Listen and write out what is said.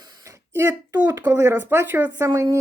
І тут, коли розплачуватися мені,